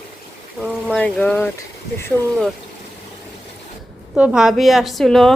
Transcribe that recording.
ও মাই god, কি সুন্দর। তো ভাবি আসছিল।